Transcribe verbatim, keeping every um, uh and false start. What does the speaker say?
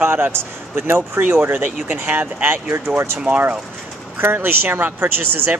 Products with no pre-order that you can have at your door tomorrow. Currently, Shamrock purchases every